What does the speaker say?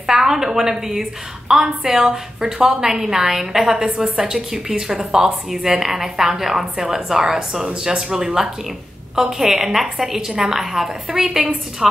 Found one of these on sale for $12.99. I thought this was such a cute piece for the fall season, and I found it on sale at Zara, so it was just really lucky. Okay, and next at H&M, I have three things to talk